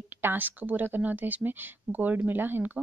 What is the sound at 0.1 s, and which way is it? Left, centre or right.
A woman's voice, right.